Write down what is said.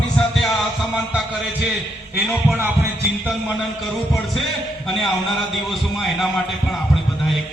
સાથે આ અસમાનતા કરે છે, એનો પણ આપણે ચિંતન મનન કરવું પડશે અને આવનારા દિવસોમાં એના માટે પણ આપણે બધા એક.